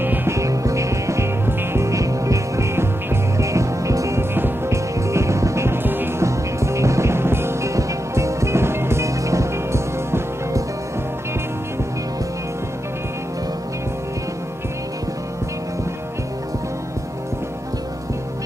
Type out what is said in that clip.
(no speech)